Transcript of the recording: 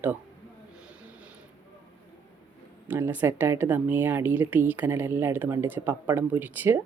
കേട്ടോ. നല്ല സെറ്റായിട്ട് ദമ്മിയെ അടിയിൽ തീ കനലെല്ലാം എടുത്ത് മണ്ടിച്ച് പപ്പടം പൊരിച്ച്.